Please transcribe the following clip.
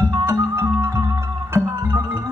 พอดีว่